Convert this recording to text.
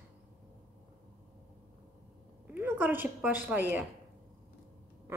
Ну, короче, пошла я.